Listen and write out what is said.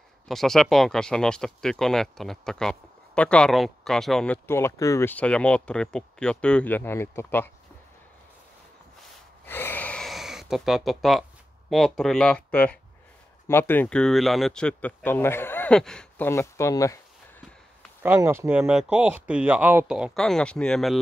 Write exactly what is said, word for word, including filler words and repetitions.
Tuossa Sepon kanssa nostettiin kone tonne taka, takaronkkaa. Se on nyt tuolla kyyvissä ja moottoripukki jo tyhjänä, niin tota, tota, tota, moottori lähtee Matin kyydillä nyt sitten tonne, tonne, tonne Kangasniemeen kohti ja auto on Kangasniemellä.